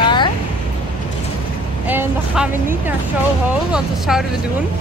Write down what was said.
Daar. En dan gaan we niet naar Soho, want dat zouden we doen.